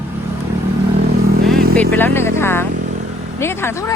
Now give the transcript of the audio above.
ปิดไปแล้วหนึ่งกระถาง นี่กระถางเท่าไหร่